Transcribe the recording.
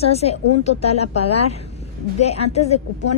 Hace un total a pagar de antes de cupones.